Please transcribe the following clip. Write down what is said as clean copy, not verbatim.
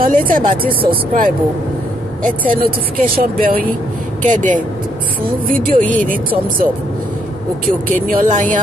Létẹ̀ bá ti subscribe o, ẹ tẹ notification bell yín, kẹ́dẹ̀ fún fídíò yìí ní thumbs up. Òkè òkè ní ọlá yín.